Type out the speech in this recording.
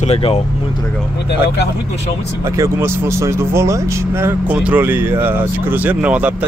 Muito legal, muito legal. Muito legal, o carro muito no chão, muito seguro. Aqui algumas funções do volante, né? Controle de cruzeiro não adaptativo.